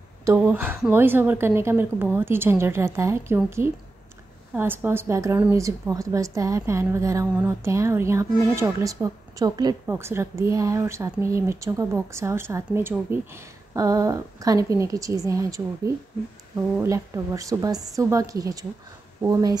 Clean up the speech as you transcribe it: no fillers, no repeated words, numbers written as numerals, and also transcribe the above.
तो voice over करने का मेरे को बहुत ही झंझट रहता है क्योंकि आसपास बैकग्राउंड म्यूज़िक बहुत बजता है, फ़ैन वगैरह ऑन होते हैं। और यहाँ पे मैंने चॉकलेट बॉक्स रख दिया है और साथ में ये मिर्चों का बॉक्स है और साथ में जो भी खाने पीने की चीज़ें हैं जो भी वो लेफ़्ट ओवर सुबह सुबह की है जो वो मैं।